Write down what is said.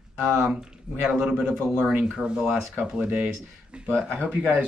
We had a little bit of a learning curve the last couple of days, but I hope you guys